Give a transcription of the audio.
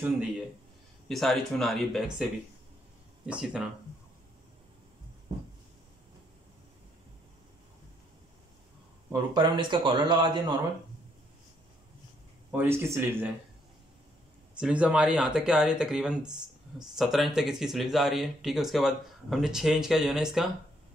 चुन दी है, ये सारी चुन आ रही है बैक से भी इसी तरह। और ऊपर हमने इसका कॉलर लगा दिया नॉर्मल। और इसकी स्लीव्स हैं, स्लीव्स हमारी यहाँ तक क्या आ रही है, तकरीबन 17 इंच तक इसकी स्लीव्स आ रही है, ठीक है। उसके बाद हमने 6 इंच का जो है ना इसका।